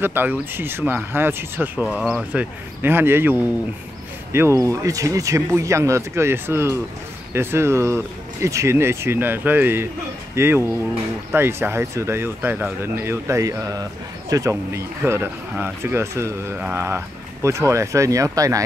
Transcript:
个导游去是吗？还要去厕所啊，所以你看也有一群一群不一样的，这个也是一群一群的，所以也有带小孩子的，也有带老人的，也有带这种旅客的啊，这个是啊不错的，所以你要带哪？